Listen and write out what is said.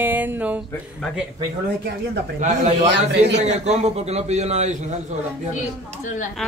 Bueno. Va que, pero solo se queda viendo, aprendiendo. La Joana sí entra en el combo porque no pidió nada adicional sobre las piernas. Sí, solo las